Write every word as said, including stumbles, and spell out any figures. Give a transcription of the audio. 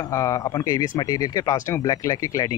अपन को A B S material के plastic में ब्लैक कलर की क्लैडिंग।